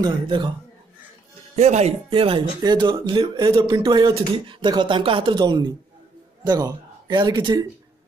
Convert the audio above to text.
ଦେଖ ଏ ଭାଇ, ଏ ଯୋଉ ପିଣ୍ଟୁ ଭାଇ ଅଛନ୍ତି, ଦେଖ ତାଙ୍କ ହାତରେ ଜଳୁନି। ଦେଖ ଏହାର କିଛି।